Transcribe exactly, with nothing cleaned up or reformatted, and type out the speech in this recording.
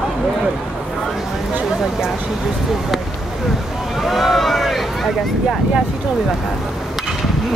And she was like, yeah, she just is like, I guess, yeah, yeah, she told me about that.